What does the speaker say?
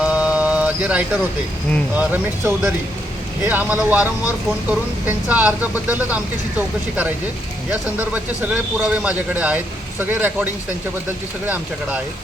जे रायटर होते रमेश चौधरी, हे आम्हाला वारंवार फोन करून त्यांच्या अर्जाबद्दलच आमच्याशी चौकशी करायचे. या संदर्भातचे सगळे पुरावे माझ्याकडे आहेत, सगळे रेकॉर्डिंग्स त्यांच्याबद्दलचे सगळे आमच्याकडे आहेत.